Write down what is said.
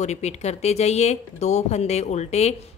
Repeat करते जाइए, 2 फंदे उल्टे।